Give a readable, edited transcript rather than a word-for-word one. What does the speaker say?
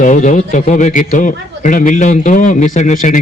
ಹೌದು, ತಗೋಬೇಕಿತ್ತು ಮೇಡಮ್. ಇಲ್ಲೊಂದು ಮಿಸ್ಅಂಡರ್ಸ್ಟ್ಯಾಂಡಿಂಗ್.